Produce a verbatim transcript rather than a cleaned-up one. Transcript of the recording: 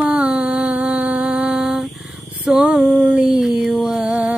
Sholli.